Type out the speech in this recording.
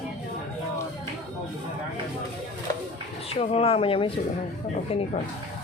ช่วงข้างล่างมันยังไม่สุกนะคะเอาแค่นี้ก่อน